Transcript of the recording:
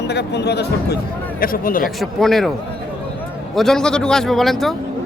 থেকে 15,000 শর্ট করেছে, 115। 115। ওজন কতটুকু আসবে বলেন তো?